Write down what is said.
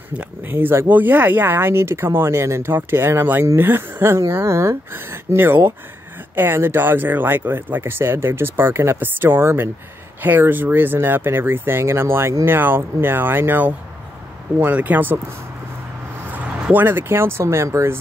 No. He's like, well, yeah, I need to come on in and talk to you. And I'm like, no, no. And the dogs are like I said, they're just barking up a storm and hair's risen up and everything. And I'm like, no, I know one of the council members.